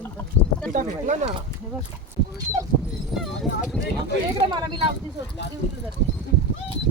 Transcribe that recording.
इकडे मला, मी लावते.